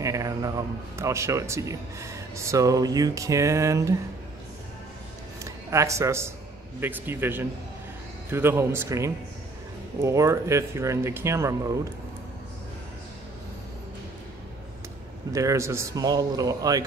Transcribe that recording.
And I'll show it to you. So you can access Bixbyvision through the home screen, or if you're in the camera mode, there's a small little